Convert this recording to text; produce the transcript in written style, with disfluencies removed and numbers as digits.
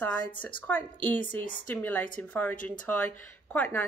So it's quite an easy, stimulating foraging toy, quite nice.